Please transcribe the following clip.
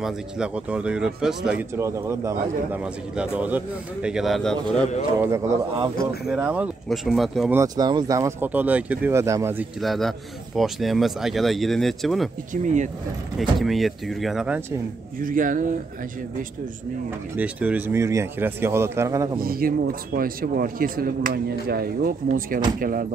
Damas ikkilar qatorida yuribmiz. Sizlarga chiroyli qilib Damas ikkilarni hozir egalaridan so'rab, chiroyli qilib обзор qilib beramiz. Xo'sh, hurmatli obunachilarimiz, Damas qatorlariga kirdik va Damas ikkilardan boshlaymiz. Akalar, yili nechi buni? 2007. 2007. Yurgani qancha endi? Yurgani ana shu 500-400 ming yurgan. 500-400 ming yurgan. Краска holatlari qanaqa buni? 20-30 foizcha bor, kesilib ulangan joyi yo'q, мост коробка larda.